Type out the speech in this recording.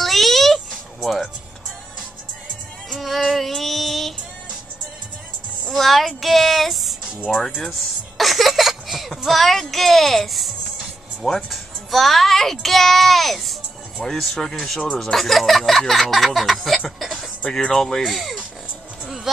What? Marie Vargas. Vargas? Vargas. What? Vargas. Why are you shrugging your shoulders like you're an old woman? Like you're an old lady.